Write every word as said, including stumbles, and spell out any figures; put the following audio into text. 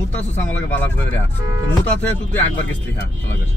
মুতা আমার লাগে বালা করে তো মুতা থেকে তুই একবার গেছিলি। হ্যাঁ।